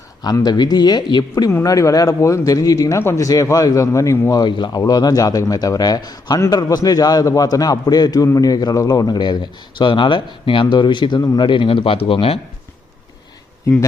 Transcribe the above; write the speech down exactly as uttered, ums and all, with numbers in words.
அந்த விதியை எப்படி முன்னாடி விளையாட போகுதுன்னு தெரிஞ்சுக்கிட்டிங்கன்னா கொஞ்சம் சேஃபாக அதுக்கு தகுந்த மாதிரி நீங்கள் மூவ் வைக்கலாம். அவ்வளோதான் ஜாதகமே தவிர ஹண்ட்ரட் பர்சன்டேஜ் ஜாதகத்தை பார்த்தோன்னே அப்படியே டியூன் பண்ணி வைக்கிற அளவுக்குலாம் ஒன்றும் கிடையாதுங்க. ஸோ அதனால் நீங்கள் அந்த ஒரு விஷயத்தை வந்து முன்னாடியே நீங்கள் வந்து பார்த்துக்கோங்க. இந்த.